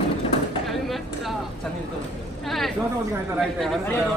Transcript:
やりました。チャンネル登録。はい。すいません、お時間いただいてありがとうございます。